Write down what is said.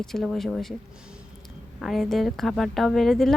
দেখছিল বসে বসে। আর এদের খাবারটাও বেড়ে দিলাম।